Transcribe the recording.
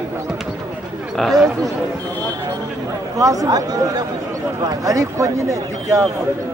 Ariko nyine ntibyava.